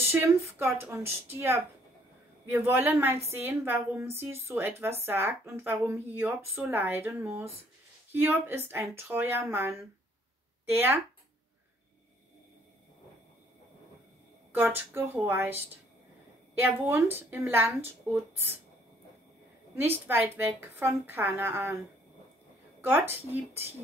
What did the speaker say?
Schimpf Gott und stirb. Wir wollen mal sehen, warum sie so etwas sagt und warum Hiob so leiden muss. Hiob ist ein treuer Mann, der Gott gehorcht. Er wohnt im Land Uz, nicht weit weg von Kanaan. Gott liebt